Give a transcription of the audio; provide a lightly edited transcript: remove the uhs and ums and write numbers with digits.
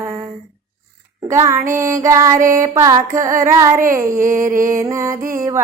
गाणे गारे पाखरा रे ये रे नदी.